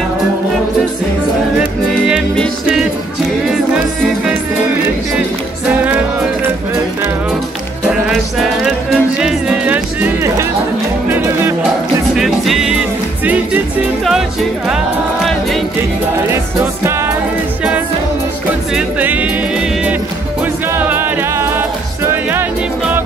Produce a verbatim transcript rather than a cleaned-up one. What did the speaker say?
Все заветные мечты через восемь быстрые речи. Цвети, цвети, цветочек аленький, распускайся, цветы. Пусть говорят, что я немного.